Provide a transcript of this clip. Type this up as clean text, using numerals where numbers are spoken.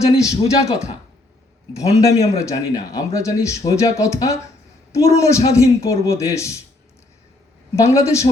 জানি সোজা কথা, ভণ্ডামি আমরা জানি না। আমরা জানি সোজা কথা, পূর্ণ স্বাধীন করব দেশ। বাংলাদেশ।